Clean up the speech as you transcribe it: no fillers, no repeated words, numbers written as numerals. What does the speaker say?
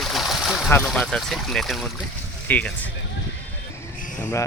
ভালো মাছ আছে নেটের মধ্যে, ঠিক আছে। আমরা।